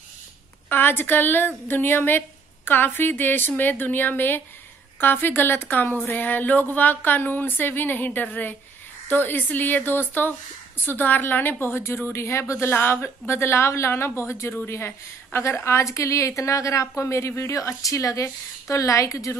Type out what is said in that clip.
आजकल दुनिया में काफ़ी देश में दुनिया में काफ़ी गलत काम हो रहे हैं, लोग वह कानून से भी नहीं डर रहे। तो इसलिए दोस्तों सुधार लाने बहुत ज़रूरी है, बदलाव लाना बहुत ज़रूरी है। अगर आज के लिए इतना, अगर आपको मेरी वीडियो अच्छी लगे तो लाइक जरूर।